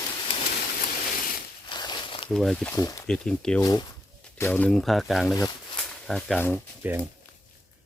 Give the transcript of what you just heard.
คือว่าจะปลูกเอทิงเกล แถวหนึ่งภาคกลางนะครับภาคกลางแปลง